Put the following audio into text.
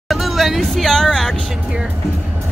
A little NECR action here.